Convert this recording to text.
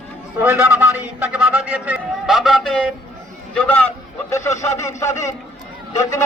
সোহেল রানা মানিক তাকে বাধা দিয়েছে। বাম প্রান্তে জোগান, উদ্দেশ্য স্বাধীন, স্বাধীন।